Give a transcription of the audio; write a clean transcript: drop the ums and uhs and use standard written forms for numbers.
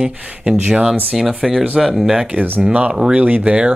In John Cena figures, that neck is not really there.